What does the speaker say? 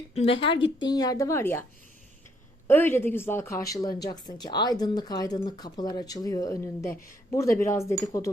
Ve her gittiğin yerde var ya, öyle de güzel karşılanacaksın ki aydınlık aydınlık kapılar açılıyor önünde. Burada biraz dedikodu.